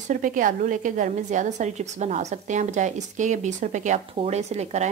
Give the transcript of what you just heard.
20 रुपए के आलू लेके घर में ज़्यादा सारी चिप्स बना सकते हैं, बजाय इसके 20 रुपए के आप थोड़े से लेकर आएँ।